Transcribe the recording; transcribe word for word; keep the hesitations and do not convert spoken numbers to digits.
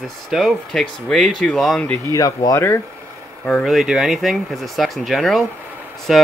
The stove takes way too long to heat up water, or really do anything, because it sucks in general. So.